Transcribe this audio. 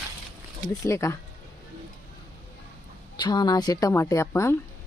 दिसले का? छान असे टमाटे आपण.